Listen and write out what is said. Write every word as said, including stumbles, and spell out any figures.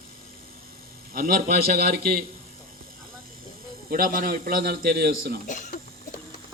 అన్వర్ పాషా గారికి కూడా మనం విప్లవాలు తెలియజేస్తున్నాం.